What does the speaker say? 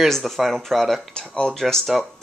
Here's the final product, all dressed up.